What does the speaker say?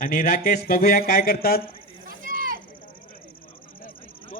आणि राकेश बघूया काय करतात.